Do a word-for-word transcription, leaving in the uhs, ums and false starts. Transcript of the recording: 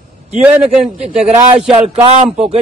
Tiene que integrarse al campo. Que